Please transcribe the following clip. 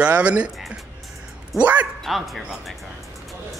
Driving it? What? I don't care about that car.